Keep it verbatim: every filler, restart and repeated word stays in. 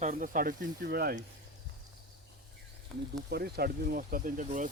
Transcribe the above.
साधारणतः साडेतीनची वेळ आहे आणि दुपारी साडेतीन वाजता त्यांच्या डोळ्यात.